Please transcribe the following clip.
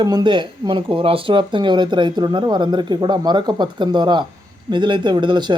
ముందే మనకు రాష్ట్ర వ్యాప్తంగా ఎవరైతే రైతులు ఉన్నారో వారందరికీ కూడా మరొక పథకం ద్వారా నిధులైతే విడుదల.